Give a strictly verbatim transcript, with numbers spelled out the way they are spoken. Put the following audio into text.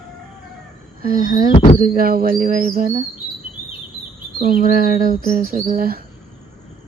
हाय हाय, पुरी गाववाली वाईबा ना, कोंबडा अडवतोय सगळा.